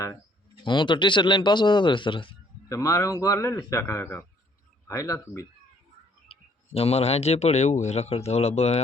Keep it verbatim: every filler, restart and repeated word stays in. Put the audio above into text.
હું તો T shirt લઈને પાછો જતો રહ્યો તરત. તો મારે હું ગોર લઈ લઈશ આખા આખા હાઈલા તું બી. અમારે હાજે પડે એવું હોય રખડતા ઓલા.